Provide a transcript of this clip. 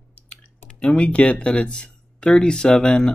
And we get that it's 37